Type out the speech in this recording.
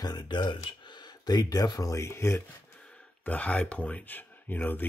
Kind of does. They definitely hit the high points. You know,